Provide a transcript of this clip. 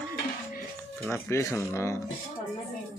நான் பேசணுமா?